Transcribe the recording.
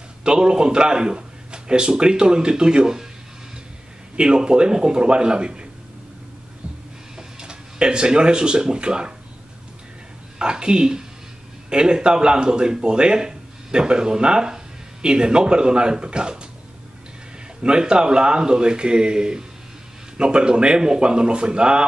Todo lo contrario, Jesucristo lo instituyó y lo podemos comprobar en la Biblia. El Señor Jesús es muy claro. Aquí Él está hablando del poder de perdonar y de no perdonar el pecado. No está hablando de que nos perdonemos cuando nos ofendamos.